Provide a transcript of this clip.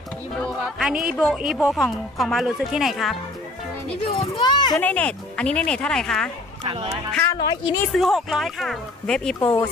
อีโบครับ อันนี้อีโบของมารุซื้อที่ไหนครับ นี่พี่โอมด้วย ซื้อในเน็ต อันนี้ในเน็ตเท่าไหร่คะ 500 500อีนี่ซื้อ 600 ค่ะ เว็บอีโป.